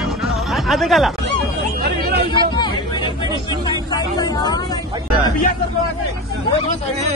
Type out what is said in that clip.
आगे.